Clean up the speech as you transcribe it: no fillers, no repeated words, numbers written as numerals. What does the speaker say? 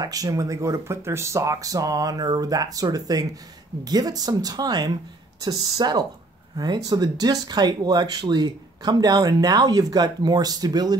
When they go to put their socks on or that sort of thing, give it some time to settle, right? So the disc height will actually come down, and now you've got more stability.